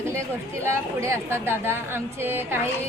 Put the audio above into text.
सगळे गोष्टीला पुढे असतात दादा आमचे काही.